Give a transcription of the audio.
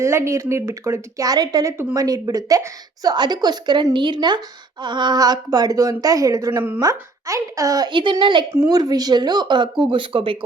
ನೀರು ನೀರು ಬಿಟ್ಕೊಳ್ಳುತ್ತೆ. ಕ್ಯಾರೆಟಲ್ಲೇ ತುಂಬ ನೀರು ಬಿಡುತ್ತೆ. ಸೊ ಅದಕ್ಕೋಸ್ಕರ ನೀರನ್ನ ಹಾಕಬಾರ್ದು ಅಂತ ಹೇಳಿದ್ರು ನಮ್ಮಮ್ಮ. ಆ್ಯಂಡ್ ಇದನ್ನು ಲೈಕ್ 3 ವಿಷಲ್ಲು ಕೂಗಿಸ್ಕೋಬೇಕು.